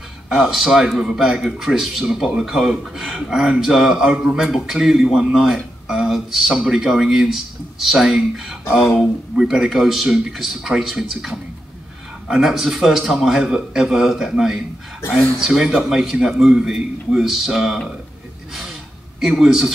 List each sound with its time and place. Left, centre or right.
0.3 s a man's voice: centre
8.6 s speech: left
9.4 s a man's voice: centre
18.5 s gasp: centre